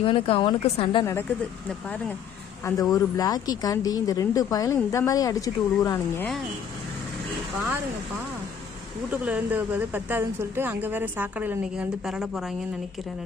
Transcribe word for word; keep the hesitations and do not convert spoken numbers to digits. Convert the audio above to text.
இவனுக்கு அவனுக்கு சண்டை நடக்குது. இந்த பாருங்க, அந்த ஒரு பிளாக்கிக்காண்டி இந்த ரெண்டு பயலும் இந்த மாதிரி அடிச்சுட்டு விழுவுறானுங்க பாருங்கப்பா. வீட்டுக்குள்ளே இருந்து பத்தாதுன்னு சொல்லிட்டு அங்கே வேற சாக்கடையில் இன்னைக்கு வந்து பெரட போகிறாங்கன்னு நினைக்கிறேன்.